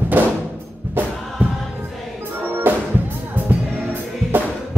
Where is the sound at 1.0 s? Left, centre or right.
Right.